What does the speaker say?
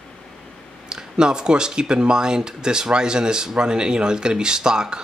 Now, of course, keep in mind this Ryzen is running, you know, it's going to be stock.